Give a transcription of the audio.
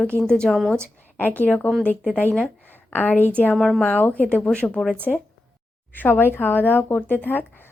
কিন্তু যমজ, একই রকম দেখতে, তাই না? আর এই যে আমার মাও খেতে বসে পড়েছে। সবাই খাওয়া দাওয়া করতে থাক।